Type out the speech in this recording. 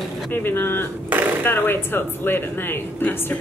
Maybe not. Gotta wait till it's late at night. Master.